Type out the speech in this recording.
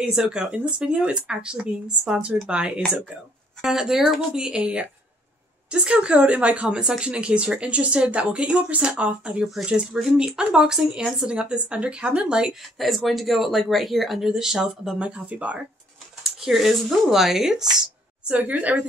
Azoko. And this video is actually being sponsored by Azoko. And there will be a discount code in my comment section in case you're interested that will get you 1% off of your purchase. We're going to be unboxing and setting up this under cabinet light that is going to go like right here under the shelf above my coffee bar. Here is the light. So here's everything.